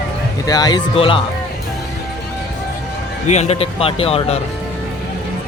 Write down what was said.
इथे ice Gola. We undertake party order.